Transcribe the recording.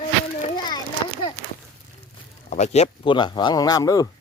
เอาไปเก็บพุ่นน่ะ หลังห้องน้ำเด้อ